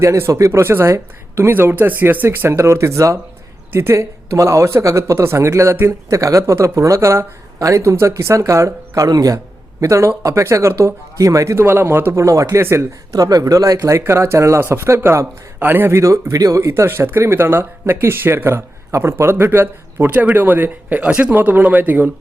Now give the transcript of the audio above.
आणि सोपी प्रोसेस आहे. तुम्ही जवळच्या CSC सेंटरवरती जा, तिथे तुम्हाला आवश्यक कागदपत्र सांगितले जातील, ते कागदपत्र पूर्ण करा आणि तुमचं किसान कार्ड काढून घ्या. मित्रांनो, अपेक्षा करतो की ही माहिती तुम्हाला महत्त्वपूर्ण वाटली असेल तर आपल्या व्हिडिओला एक लाईक करा, चॅनलला सबस्क्राईब करा आणि हा व्हिडिओ इतर शेतकरी मित्रांना नक्की शेअर करा. आपण परत भेटूयात पुढच्या व्हिडिओमध्ये काही अशीच महत्त्वपूर्ण माहिती घेऊन.